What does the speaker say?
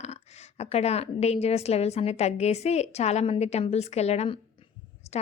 అక్కడ dangerous levels అన్నీ తగ్గేసి చాలామంది టెంపుల్స్కి వెళ్ళడం.